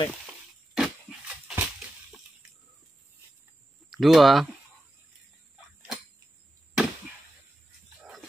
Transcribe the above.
Dua.